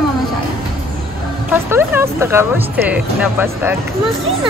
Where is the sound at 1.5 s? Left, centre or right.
Centre.